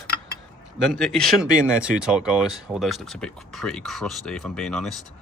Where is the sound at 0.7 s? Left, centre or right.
Centre.